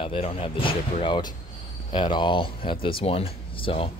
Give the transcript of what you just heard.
Yeah, they don't have the shipper out at all at this one. So.